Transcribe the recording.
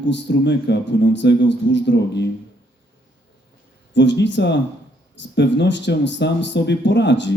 Strumyka płynącego wzdłuż drogi. Woźnica z pewnością sam sobie poradzi.